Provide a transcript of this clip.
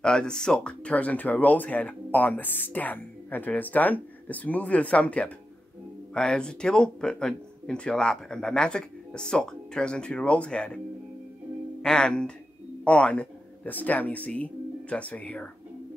The silk turns into a rose head on the stem. After it's done, just remove your thumb tip. As the table, put it into your lap, and by magic, the silk turns into the rose head. And on the stem, you see, just right here.